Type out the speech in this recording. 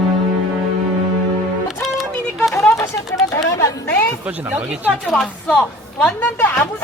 처음이니까 돌아보실 분은 돌아봤네. 저까지는 안 여기까지 왔어. 왔는데 아무.